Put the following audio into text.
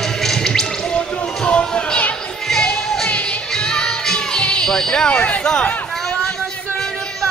But now it sucks. Now I'm a certified.